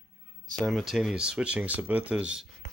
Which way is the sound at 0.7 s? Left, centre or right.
Centre.